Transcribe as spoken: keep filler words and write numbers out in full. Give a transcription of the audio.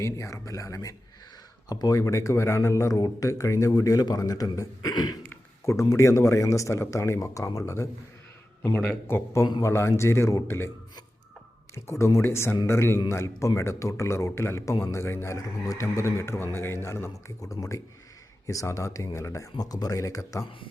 യാ റബ്ബൽ ആലമീൻ. അപ്പോൾ ഇവിടേക്ക് വരാനുള്ള റൂട്ട് കഴിഞ്ഞ വീഡിയോയിൽ പറഞ്ഞിട്ടുണ്ട്. കൊടുമുടി എന്ന് പറയുന്ന സ്ഥലത്താണ് ഈ മക്കാമുള്ളത്. നമ്മുടെ കൊപ്പം വളാഞ്ചേരി റൂട്ടിൽ കൊടുമുടി സെൻറ്ററിൽ നിന്ന് അല്പം ഇടത്തോട്ടുള്ള റൂട്ടിൽ അല്പം വന്നു കഴിഞ്ഞാൽ, ഒരു മുന്നൂറ്റമ്പത് മീറ്റർ വന്നു കഴിഞ്ഞാൽ നമുക്ക് ഈ കൊടുമുടി ഈ സാദാത്യങ്ങളുടെ മക്ബറയിലേക്ക് എത്താം.